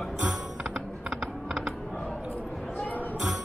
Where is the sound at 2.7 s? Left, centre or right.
Left.